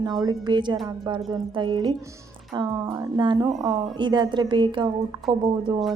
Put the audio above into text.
ಅವಳಿಗೆ ಬೇಜಾರಾಗಬಾರ್ದು ಅಂತ ಹೇಳಿ ನಾನು ಇದಾದರೆ ಬೇಗ ಉಟ್ಕೋಬಹುದು.